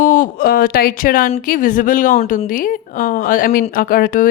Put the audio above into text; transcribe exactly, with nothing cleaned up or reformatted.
Tight చేయడానికి విజిబుల్గా ఉంటుంది. I mean, అక్కడ అటు.